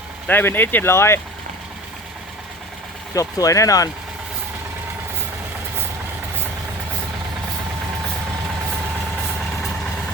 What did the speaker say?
ได้เป็น S 700จบสวยแน่นอน